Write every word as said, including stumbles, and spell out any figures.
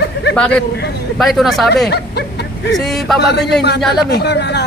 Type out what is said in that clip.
Bakit? Bakit ito nasabi? Si Papa Benya hindi niya alam eh.